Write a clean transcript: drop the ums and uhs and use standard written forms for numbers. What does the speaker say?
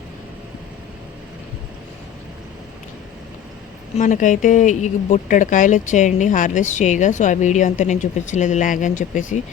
మనకైతే ఈ బుట్టెడు కాయలు వచ్చాయండి హార్వెస్ట్ చేయగా. సో ఆ వీడియో అంతా నేను చూపించలేదు లాగ్ అని చెప్పేసి.